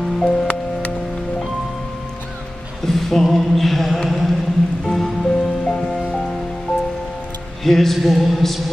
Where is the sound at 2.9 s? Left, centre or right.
Centre.